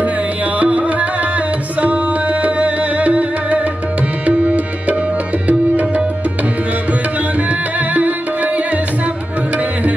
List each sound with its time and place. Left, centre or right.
0.6 s music: right
4.3 s tabla: right
6.9 s music: right